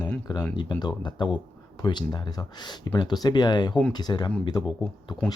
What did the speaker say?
그런 이변도 났다고 보여진다. 그래서 이번에 또 세비야의 홈 기세를 한번 믿어보고 또 공식